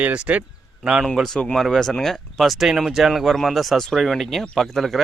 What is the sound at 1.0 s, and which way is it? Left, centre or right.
Speech, centre.